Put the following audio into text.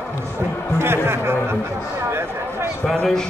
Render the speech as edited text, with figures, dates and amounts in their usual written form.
You speak two different languages, Spanish.